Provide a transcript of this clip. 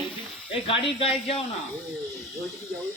এই গাড়ির গায়ে যাও না।